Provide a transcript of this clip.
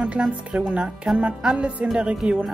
Und Landskrona kann man alles in der Region